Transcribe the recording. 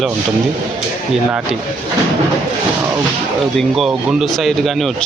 ఉంటుంది. ఈనాటి ఇది ఇంకో గుండు సైడ్ కానీ.